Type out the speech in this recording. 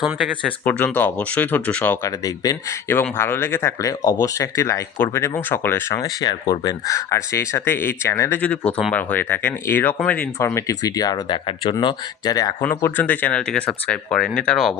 প্রথম থেকে শেষ পর্যন্ত অবশ্যই ধৈর্য সহকারে দেখবেন এবং ভালো লেগে থাকলে অবশ্যই একটি লাইক করবেন এবং সকলের সঙ্গে শেয়ার করবেন। আর সেই সাথে এই চ্যানেলে যদি প্রথমবার হয়ে থাকেন, এই রকমের ইনফরমেটিভ ভিডিও আরও দেখার জন্য যারা এখনও পর্যন্ত এই চ্যানেলটিকে সাবস্ক্রাইব করেননি তারা।